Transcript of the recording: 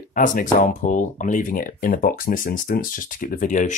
As an example, I'm leaving it in the box in this instance just to keep the video